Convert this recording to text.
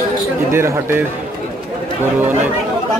ঈদের হাটের গরু অনেক।